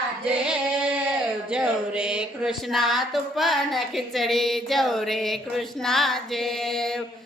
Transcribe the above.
जेव जेव रे कृष्णा तुपन खिचडी, जेव रे कृष्णा जेव.